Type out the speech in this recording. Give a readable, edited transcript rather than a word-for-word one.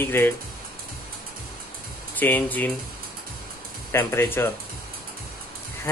Centigrade change in temperature.